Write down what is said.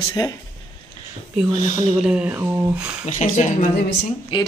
আছে। বিহুৱান এখন দিবলৈ। অঁ। ধেমাজি মিচিং এই।